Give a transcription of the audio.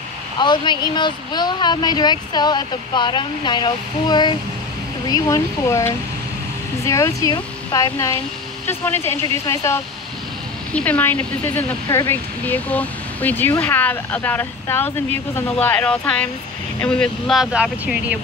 All of my emails will have my direct cell at the bottom, 904-314-0259. Just wanted to introduce myself. Keep in mind, if this isn't the perfect vehicle, we do have about 1,000 vehicles on the lot at all times, and we would love the opportunity of